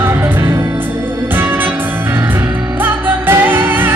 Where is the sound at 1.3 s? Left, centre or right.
Right.